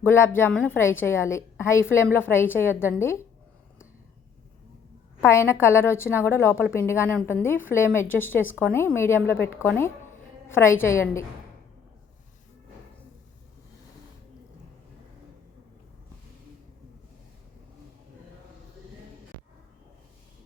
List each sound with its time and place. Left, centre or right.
0.0 s a woman's voice: centre
5.2 s a woman's voice: centre